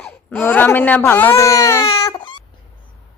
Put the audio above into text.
নুরামিনা ভালো রে।